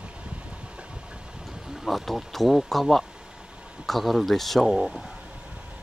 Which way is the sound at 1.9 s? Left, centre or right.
Centre.